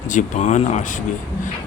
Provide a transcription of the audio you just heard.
যে বান আসবে।